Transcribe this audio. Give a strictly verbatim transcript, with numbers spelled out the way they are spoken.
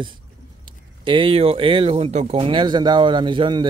Ellos, él junto con él se han dado la misión de